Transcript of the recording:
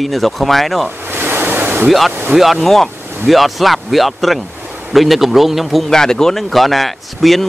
នៅស្រុកខ្មែរនោះ វាអត់ងាប់ វាអត់ស្លាប់ វាអត់ត្រឹង ដូចនៅគម្រោងខ្ញុំភូមិកាតកូនហ្នឹង គ្រាន់តែស្ពាន។